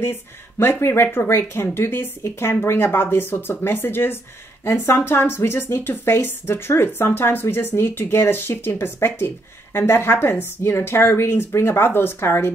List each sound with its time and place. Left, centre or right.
0.0 s speech: left